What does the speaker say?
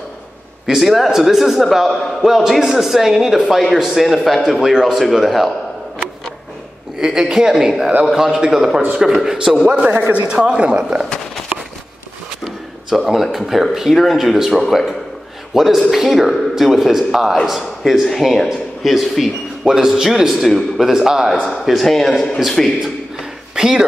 Do you see that? So this isn't about, well, Jesus is saying you need to fight your sin effectively or else you'll go to hell. It can't mean that. That would contradict other parts of Scripture. So what the heck is he talking about then? So I'm going to compare Peter and Judas real quick. What does Peter do with his eyes, his hands, his feet? What does Judas do with his eyes, his hands, his feet? Peter